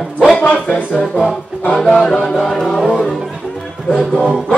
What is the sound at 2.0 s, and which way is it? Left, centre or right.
Music, centre.